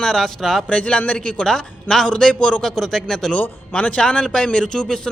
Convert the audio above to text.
రాష్ట్ర ప్రజలందరికీ కూడా నా హృదయపూర్వక కృతజ్ఞతలు. మన ఛానల్పై మీరు చూపిస్తున్న